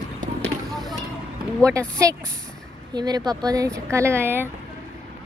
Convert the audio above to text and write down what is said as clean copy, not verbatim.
What a six! ये मेरे पापा ने छक्का लगाया है।